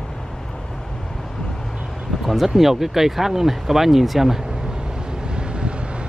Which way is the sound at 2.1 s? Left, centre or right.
Centre.